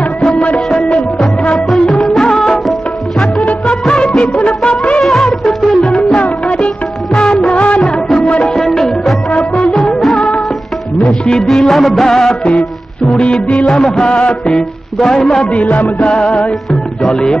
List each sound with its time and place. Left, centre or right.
0.2 s music: centre
1.7 s music: centre
3.3 s music of bollywood: left
5.0 s music: centre
5.8 s music: centre
8.6 s music: centre
9.3 s music: centre
13.2 s music: left
15.5 s music: left
17.0 s speech: centre